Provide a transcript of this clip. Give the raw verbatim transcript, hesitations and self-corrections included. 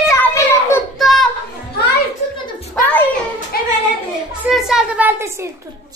Sen beni tuttun. Hayır, tutmadım. Hayır. Evet evet. Sıra sende, ben de seni tutacağım.